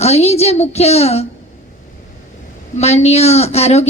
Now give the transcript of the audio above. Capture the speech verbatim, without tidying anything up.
અહીં જે મુખ્ય માન્ય આરોગ્ય.